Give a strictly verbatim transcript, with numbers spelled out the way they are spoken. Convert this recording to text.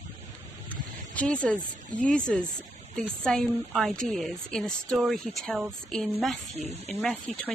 Jesus uses these same ideas in a story he tells in Matthew, in Matthew